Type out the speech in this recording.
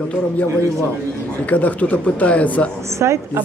Котором я воевал. И когда кто-то пытается Сайт.